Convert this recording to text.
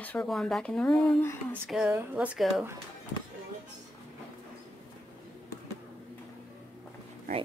So we're going back in the room. Let's go. Let's go. All right.